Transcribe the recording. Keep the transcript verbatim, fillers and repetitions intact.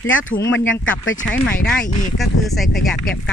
แล้วถุงมันยังกลับไปใช้ใหม่ได้อีกก็คือใส่ขยะเก็บ